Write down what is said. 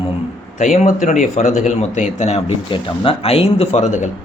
தயம்மத்தினுடைய ஃபரதுகள் மொத்தம் எத்தனை அப்படின்னு கேட்டோம்னா 5 ஃபரதுகள்.